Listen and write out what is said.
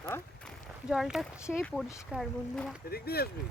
হ্যাঁ? জলটা সেই পরিষ্কার বন্ধুরা। এদিক দিয়ে আসবি?